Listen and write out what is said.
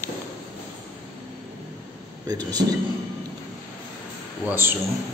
Washroom.